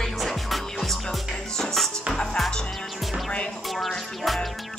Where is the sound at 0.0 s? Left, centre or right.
Centre.